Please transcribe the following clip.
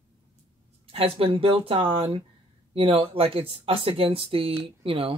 has been built on, you know, like it's us against the, you know,